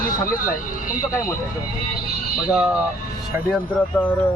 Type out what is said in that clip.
सांगितलं आहे, तुमचं काय मत आहे याच्याबद्दल? बघा, षडयंत्र तर.